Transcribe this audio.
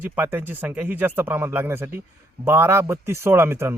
पात्यांची संख्या ही जास्त प्रमाणात लागण्यासाठी 12-32-16 मित्रांनो.